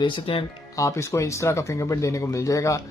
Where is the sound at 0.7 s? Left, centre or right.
Left.